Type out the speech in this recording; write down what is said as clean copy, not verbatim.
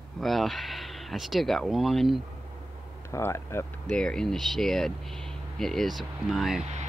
Well, I still got one pot up there in the shed. It is my